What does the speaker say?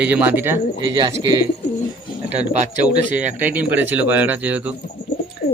এই যে মাদিটা, এই যে আজকে একটা বাচ্চা উঠেছে, একটাই ডিম পেড়েছিল পায়রাটা যেহেতু।